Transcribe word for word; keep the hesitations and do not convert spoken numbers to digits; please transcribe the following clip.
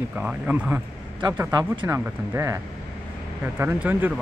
니까 아마 짝짝 다 붙여놓은 것 같은데 다른 전주로.